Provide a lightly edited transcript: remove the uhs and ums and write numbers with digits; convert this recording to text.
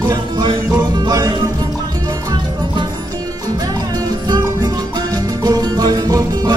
Compay, compay. Compay, compay, compay. Ven a gozar mi compay. Compay, compay.